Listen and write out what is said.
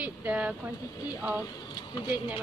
The quantity of student in.